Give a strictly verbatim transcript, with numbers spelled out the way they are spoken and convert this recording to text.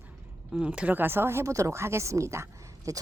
음, 들어가서 해보도록 하겠습니다.